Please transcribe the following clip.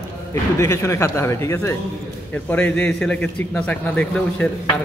একটু দেখে শুনে খেতে হবে, ঠিক আছে? এরপরে এই যে এই ছেলেকে চিকনা চাকনা দেখলেও সে তার।